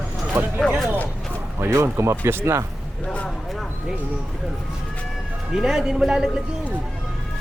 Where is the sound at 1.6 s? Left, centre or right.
Right.